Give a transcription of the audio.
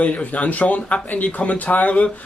Werdet ihr euch anschauen. Ab in die Kommentare.